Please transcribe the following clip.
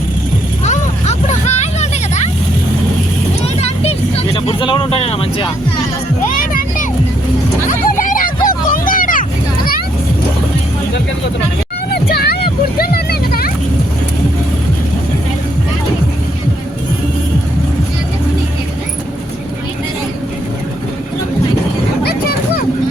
అవును, అప్పుడు హాయిగా ఉంటాయి కదా. ఏదంటే ఇష్టం. ఇట్లా బురదలో కూడా ఉంటాయి కదా మంచిగా. ఏదంటే అగో డాడీ, అగో కొంగ ఆడ, కదా? అవును, చాలా బురదలు ఉన్నాయి కదా. చెరుకు.